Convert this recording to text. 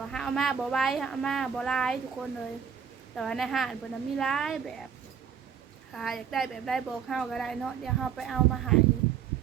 เฮาเอามาบ่ไหวเฮาเอามาบ่หลายทุกคนเลย แต่ว่าในห้างเพิ่นน่ะมีหลายแบบ ถ้าอยากได้แบบใดบอกเฮาก็ได้เนาะเดี๋ยวเฮาไปเอามาให้